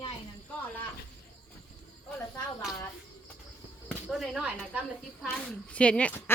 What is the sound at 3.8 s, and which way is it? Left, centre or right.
Speech, centre.